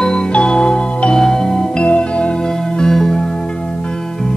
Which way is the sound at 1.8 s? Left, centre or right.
Left.